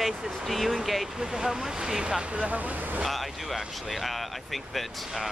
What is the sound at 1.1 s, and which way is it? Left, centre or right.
Speech, centre.